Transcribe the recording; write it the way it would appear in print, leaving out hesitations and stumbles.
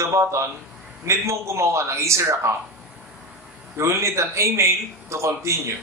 The button, need mong gumawa ng Acer account. You will need an email to continue.